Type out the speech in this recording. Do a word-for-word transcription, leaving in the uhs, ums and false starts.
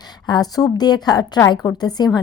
Soup দিয়ে try করতেছি। মানে।